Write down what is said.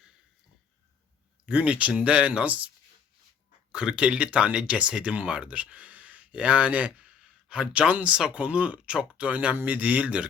Gün içinde en az 40-50 tane cesedim vardır. Yani cansa konu çok da önemli değildir.